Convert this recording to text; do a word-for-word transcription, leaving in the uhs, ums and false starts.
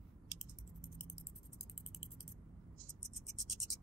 (no speech)